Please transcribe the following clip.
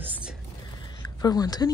For 120.